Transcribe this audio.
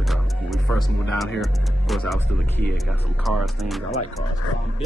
When we first moved down here, of course, I was still a kid. Got some cars things. I like cars.